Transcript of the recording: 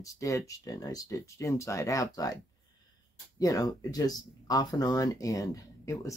Stitched, and I stitched inside, outside, you know, just off and on, and it was